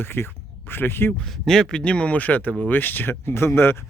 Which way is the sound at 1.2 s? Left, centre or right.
Centre.